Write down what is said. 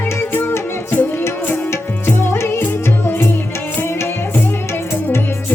કાળજું ચોર્યું, ચોરી ચોરીને એણે બેડલું.